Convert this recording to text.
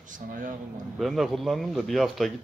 Sana yağ kullanıyor. Ben de kullandım da bir hafta gitti.